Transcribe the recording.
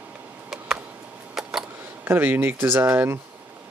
Kind of a unique design.